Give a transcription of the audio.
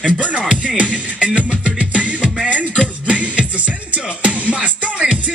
And Bernard King. And number 33, my man Kareem is the center of my starting team.